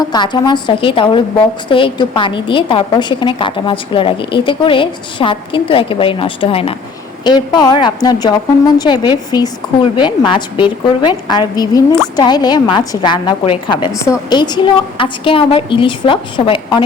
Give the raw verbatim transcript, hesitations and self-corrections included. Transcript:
কাঁচা মাছ রাখি, তাহলে বক্সে একটু পানি দিয়ে তারপর সেখানে কাটা মাছগুলো রাখি। এতে করে স্বাদ কিন্তু একেবারেই নষ্ট হয় না। এরপর আপনার যখন মন চাইবে ফ্রিজ খুলবেন, মাছ বের করবেন আর বিভিন্ন স্টাইলে মাছ রান্না করে খাবেন। সো এই ছিল আজকে আমার ইলিশ ভ্লগ। সবাই অনেক।